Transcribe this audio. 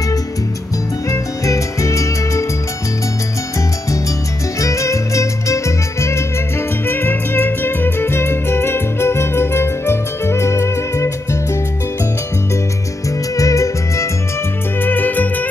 (no speech)